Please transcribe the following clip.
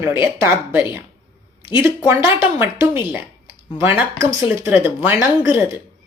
தாத்பரியம். இது கொண்டாட்டம் மட்டும் இல்லை, வணக்கம் செலுத்துறது, வணங்குறது.